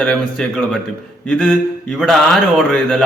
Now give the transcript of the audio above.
ചില മിസ്റ്റേക്കുകൾ പറ്റും. ഇത് ഇവിടെ ആര് ഓർഡർ ചെയ്താലും.